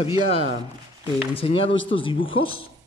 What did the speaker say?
Había enseñado estos dibujos.